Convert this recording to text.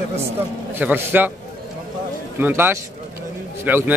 06 18 87.